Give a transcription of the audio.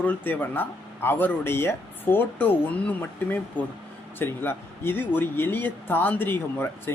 பொருள் தேவைன்னா அவருடைய ஃபோட்டோ ஒன்று மட்டுமே போதும். சரிங்களா? இது ஒரு எளிய தாந்திரீக முறை.